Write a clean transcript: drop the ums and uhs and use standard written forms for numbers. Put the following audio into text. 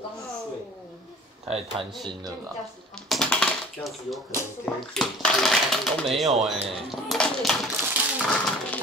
太贪心了啦！这样子有可能可以减轻。都没有哎。